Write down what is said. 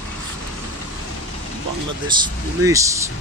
Bangladesh police.